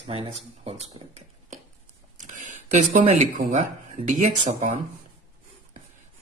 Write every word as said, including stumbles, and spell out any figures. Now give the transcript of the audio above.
Minus one whole square के। तो इसको मैं लिखूंगा dx upon.